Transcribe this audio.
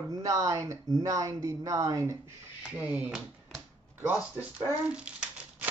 999 Shayne Gostisbehere.